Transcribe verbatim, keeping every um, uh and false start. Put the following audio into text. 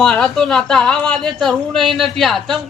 મારા તો ના તારા વાદે ચરવું નહીં નટિયા. ચમ.